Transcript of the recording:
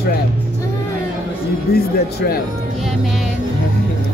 Trap. You beat the trap. Yeah, man.